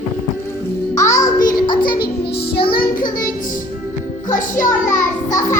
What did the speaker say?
Al bir ata binmiş yalın kılıç. Koşuyorlar zafer.